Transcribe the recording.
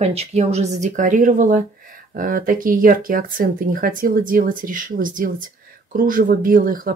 Стаканчик я уже задекорировала. Такие яркие акценты не хотела делать. Решила сделать кружево белое.